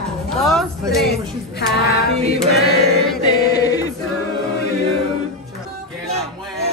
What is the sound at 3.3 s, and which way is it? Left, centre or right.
Speech, centre.